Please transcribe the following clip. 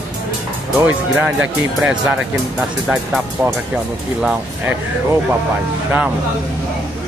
Dois grandes aqui, empresários aqui na cidade de Itapipoca, aqui, ó, no Quilão. É show, papai. Chama.